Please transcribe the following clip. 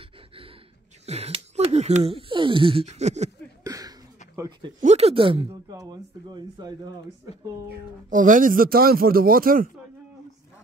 Look at her. Hey. Okay. Look at them. Little cow wants to go inside the house. Oh, when is the time for the water?